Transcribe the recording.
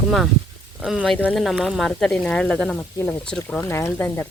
இது வந்து நம்ம மரத்தடி நிழலில் தான் நம்ம கீழே வச்சுருக்குறோம். நிழல் தான் இந்த.